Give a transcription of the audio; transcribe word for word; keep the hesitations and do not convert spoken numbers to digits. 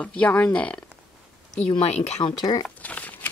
Yarn that you might encounter.